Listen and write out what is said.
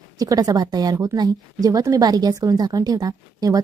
चिकट असा भात तयार होत नाही. जेव्हा तुम्ही बारीक गॅस करून झाकण ठेवता तेव्हा.